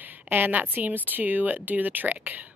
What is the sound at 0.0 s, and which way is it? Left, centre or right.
Speech, right.